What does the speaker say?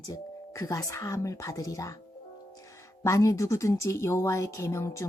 즉 그가 사함을 받으리라. 만일 누구든지 여호와의 계명 중